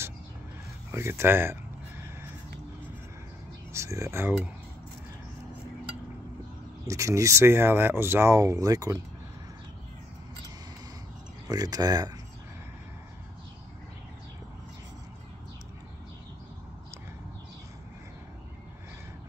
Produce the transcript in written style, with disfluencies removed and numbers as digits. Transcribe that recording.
Look at that. See that? Oh, can you see how that was all liquid? Look at that.